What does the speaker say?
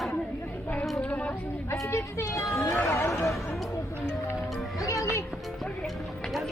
맛있게 드세요. 여기 여기.